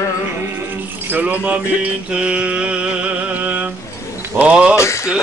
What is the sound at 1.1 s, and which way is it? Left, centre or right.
Music, right.